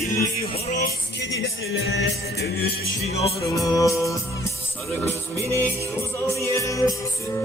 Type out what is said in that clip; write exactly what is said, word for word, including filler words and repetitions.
Zilli horoz kedilerle dövüşüyor mu? Sarı kız minik buzağıyı.